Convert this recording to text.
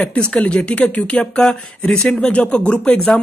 Practice कर लीजिए, ठीक है, क्योंकि आपका रिसेंट में जो आपका ग्रुप का एग्जाम।